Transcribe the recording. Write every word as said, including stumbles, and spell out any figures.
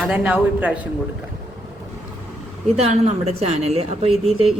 അതന്നാവും ഇപ്രാവശ്യം കൊടുക്കുക. ഇതാണ് നമ്മുടെ ചാനൽ. അപ്പോൾ ഇതിൽ.